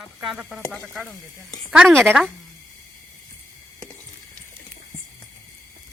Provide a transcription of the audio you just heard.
कांदा परत आता काढून घेते. काढून घेते का?